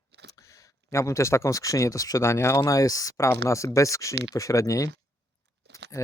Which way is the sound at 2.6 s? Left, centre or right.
Left.